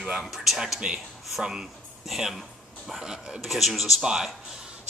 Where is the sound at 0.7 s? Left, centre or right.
Centre.